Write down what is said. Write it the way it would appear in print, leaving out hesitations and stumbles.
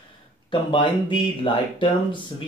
Combine the like terms. We